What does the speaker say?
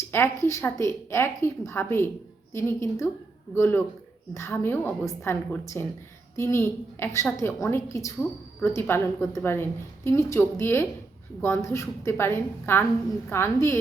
একই সাথে একইভাবে তিনি কিন্তু গোলক ধামেও অবস্থান করছেন। তিনি একসাথে অনেক কিছু প্রতিপালন করতে পারেন। তিনি চোখ দিয়ে গন্ধ শুঁকতে পারেন, কান দিয়ে।